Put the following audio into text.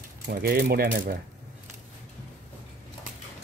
Ngoài cái model này về.